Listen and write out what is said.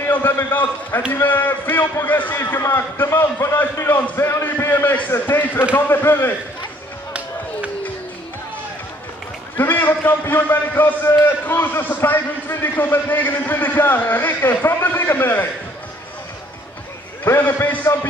Nederland hebben gehad en die veel progressie heeft gemaakt. De man vanuit Milan, Verlu BMX, Dave van der Burg. De wereldkampioen bij de klasse Cruisers 25 tot met 29 jaar, Rick van der Dikkenberg. De Europees kampioen.